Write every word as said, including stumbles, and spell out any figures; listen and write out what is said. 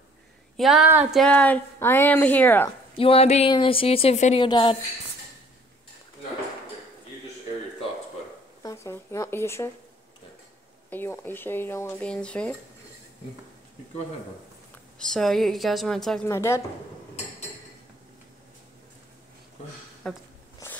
Yeah, Dad, I am a hero. You wanna be in this YouTube video, Dad? No, you just air your thoughts, buddy. Okay. You, you sure? Yeah. Are you, you sure you don't wanna be in this video? Mm. Go ahead, buddy. So you, you guys wanna talk to my dad? Go ahead. Okay.